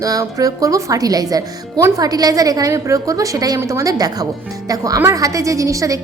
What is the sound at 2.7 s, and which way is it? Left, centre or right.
A woman's voice, right.